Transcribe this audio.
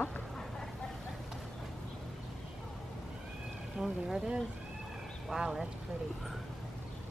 Oh, there it is. Wow, that's pretty.